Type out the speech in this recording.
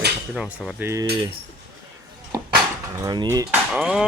ครับพี่น้องสวัสดี อันนี้อ๋อ